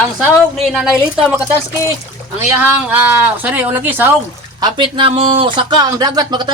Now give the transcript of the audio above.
Ang sahog ni Nanay Lita, mga katanski, ang iyahang sorry, o lagi sahog. Hapit na mo saka ang dagat, mga.